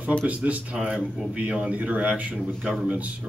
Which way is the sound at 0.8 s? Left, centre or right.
Centre.